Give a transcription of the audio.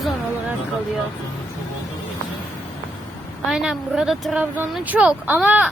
Olarak kalıyor. Trabzon'un çok olduğu için. Aynen, burada Trabzon'un çok ama.